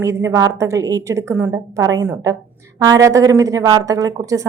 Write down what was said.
ഇതിന്റെ വാർത്തകൾ ഏറ്റെടുക്കുന്നുണ്ട്, പറയുന്നുണ്ട്. ആരാധകരും ഇതിന്റെ വാർത്തകളെക്കുറിച്ച്.